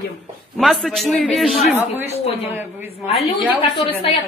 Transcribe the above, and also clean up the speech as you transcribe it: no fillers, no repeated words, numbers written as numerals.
Масочный режим. А вы что, А люди, которые стоят.